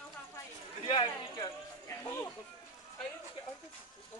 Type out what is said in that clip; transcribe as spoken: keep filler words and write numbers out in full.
Ja, ik. Oh, ik.